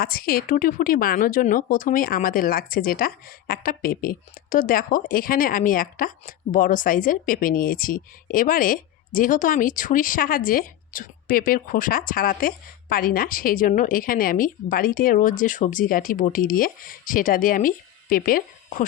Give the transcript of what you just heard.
আজকে টুটি ফুটি বানানোর জন্য প্রথমেই আমাদের লাগছে যেটা একটা পেঁপে। তো দেখো, এখানে আমি একটা বড় সাইজের পেঁপে নিয়েছি। এবারে যেহেতু আমি ছুরির সাহায্যে পেঁপের খোসা ছাড়াতে পারি না, সেই জন্য এখানে আমি বাড়িতে রোজ যে সবজি কাটি বটি দিয়ে, সেটা দিয়ে আমি পেঁপের খোসা।